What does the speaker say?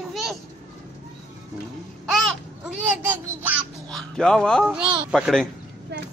क्या हुआ? पकड़े।